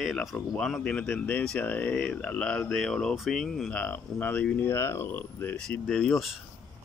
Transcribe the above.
El afrocubano tiene tendencia de hablar de Olofin, una divinidad, o de decir de Dios.